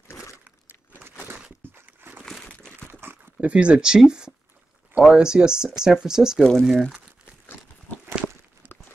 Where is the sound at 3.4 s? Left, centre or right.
Centre.